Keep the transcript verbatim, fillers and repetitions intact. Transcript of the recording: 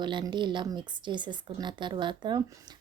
ఇలా మిక్స్ చేసేసుకున్న తర్వాత.